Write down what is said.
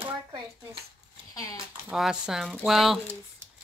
For Christmas. Awesome. Well,